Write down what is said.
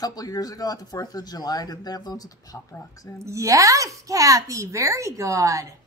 Couple years ago at the 4th of July, didn't they have those with the Pop Rocks in? Yes, Kathy. Very good.